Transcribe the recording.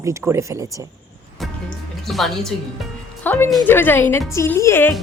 Complete করে ফেলেছে। এটা কি বানিয়েছো কি? আমি নিজেও জানি না, চিলি এগ।